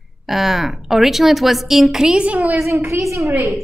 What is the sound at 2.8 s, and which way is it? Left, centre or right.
Speech, right.